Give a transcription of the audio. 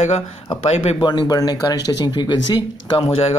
अब pi pi bonding बढ़ने के कारण स्ट्रेचिंग फ्रीक्वेंसी कम हो जाएगा।